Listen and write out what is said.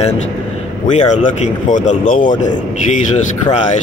We are looking for the Lord Jesus Christ.